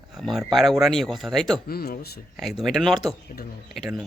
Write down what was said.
আমার পায়রা ওরা নিয়ে কথা, তাই তো? হুম, অবশ্যই। একদম। এটা নর তো? এটা নর। এটা নর।